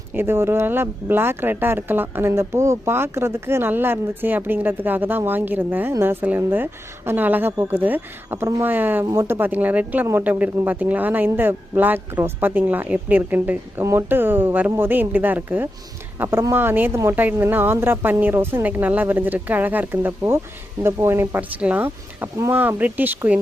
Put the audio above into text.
இது ஒரு நல்ல பிளாக் ரெட்டாக இருக்கலாம். ஆனால் இந்த பூ பார்க்குறதுக்கு நல்லா இருந்துச்சு அப்படிங்கிறதுக்காக தான் வாங்கியிருந்தேன் நர்சரிலேருந்து. ஆனால் அழகாக பூக்குது. அப்புறமா மொட்டு பார்த்தீங்களா, ரெட் கலர் மொட்டு எப்படி இருக்குன்னு பார்த்தீங்களா? ஆனால் இந்த பிளாக் ரோஸ் பார்த்தீங்களா எப்படி இருக்குன்ட்டு, மொட்டு வரும்போதே இப்படி தான் இருக்குது. அப்புறமா நேற்று மொட்டாயிட்டு இருந்தேன்னா ஆந்திரா பன்னீர் ரோஸும் இன்றைக்கி நல்லா விரிஞ்சிருக்கு, அழகாக இருக்குது இந்த பூ. இந்த பூ என்னை பறிச்சுக்கலாம். அப்புறமா பிரிட்டிஷ் குயின்.